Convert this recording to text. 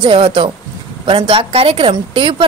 હતો, પરંતુ આ કાર્યક્રમ ટીવી પર.